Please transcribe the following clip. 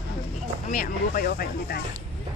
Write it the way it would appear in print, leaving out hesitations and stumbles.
Mamaya, mag-ukay-ukay ulit tayo.